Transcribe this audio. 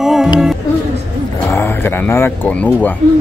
Ah, granada con uva.